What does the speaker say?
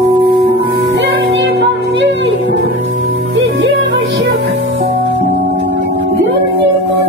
Верни парней и девочек, верни.